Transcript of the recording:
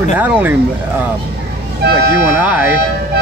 Not only like you and I.